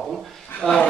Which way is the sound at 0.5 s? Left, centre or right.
Left.